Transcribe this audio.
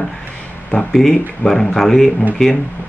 Tapi barangkali mungkin.